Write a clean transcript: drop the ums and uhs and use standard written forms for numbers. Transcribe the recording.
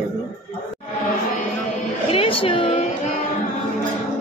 Krishu.